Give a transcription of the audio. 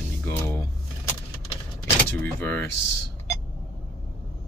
You go into reverse.